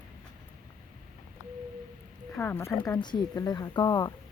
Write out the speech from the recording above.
ค่ะมาทำการฉีดกันเลยค่ะ ก็